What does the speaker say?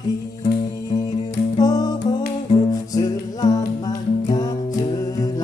Hidup, oh, selamanya.